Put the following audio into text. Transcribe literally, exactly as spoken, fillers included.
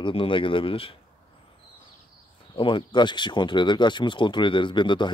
Gındığına gelebilir. Ama kaç kişi kontrol eder? Kaçımız kontrol ederiz? Ben de dahil.